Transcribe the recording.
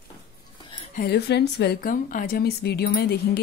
Hello friends, welcome. आज हम इस वीडियो में देखेंगे।